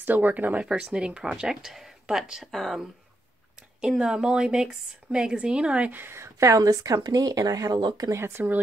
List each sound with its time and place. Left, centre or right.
0.0 s speech: right; by 2.8 s centre
3.8 s speech: centre; by 6.1 s right
6.1 s speech: right
8.1 s speech: right